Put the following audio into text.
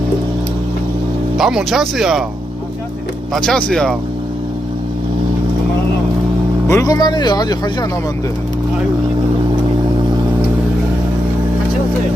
다 못 찾았어요. 다 찾았어요. 뭘 그만해요. 아직 1시간 남았는데. 아유, 힘들어. 다 채웠어요.